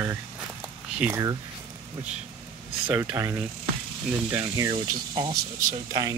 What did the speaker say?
Here, which is so tiny, and then down here, which is also so tiny.